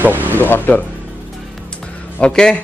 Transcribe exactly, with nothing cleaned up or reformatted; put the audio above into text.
Box untuk order. Oke.